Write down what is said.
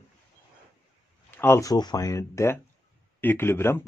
Also find the equilibrium.